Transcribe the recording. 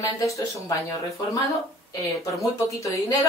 Esto es un baño reformado por muy poquito dinero.